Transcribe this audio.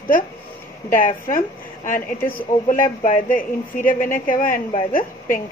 The diaphragm, and it is overlapped by the inferior vena cava and by the